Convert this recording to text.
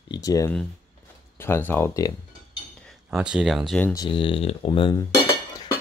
一间串烧店。然后其实两间其实我们。